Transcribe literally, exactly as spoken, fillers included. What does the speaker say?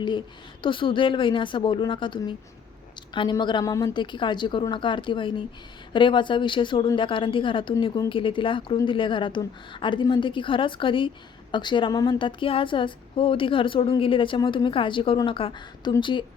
आहे. तो सुधरेल वहिनी, असं बोलू नका तुम्ही. आणि मग रमा म्हणते की काळजी करू नका आरती वहिनी, रेवाचा विषय सोडून द्या, कारण ती घरातून निघून गेली, तिला हकलून दिले घरातून. आरती म्हणते की खरंच कधी? अक्षय रमा म्हणतात की आजच. हो, ती घर सोडून गेली, त्याच्यामुळे तुम्ही काळजी करू नका. तुमची.